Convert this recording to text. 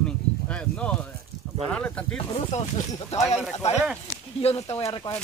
No, pararle tantito. Bruto, no te vayas a recoger. Yo no te voy a recoger.